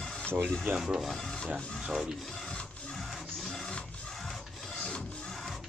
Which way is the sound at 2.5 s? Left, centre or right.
Left.